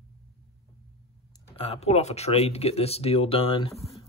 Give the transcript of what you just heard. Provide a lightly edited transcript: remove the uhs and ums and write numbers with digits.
I pulled off a trade to get this deal done.